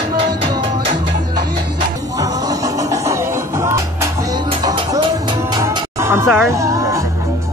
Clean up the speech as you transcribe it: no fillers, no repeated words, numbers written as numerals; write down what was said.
I'm sorry?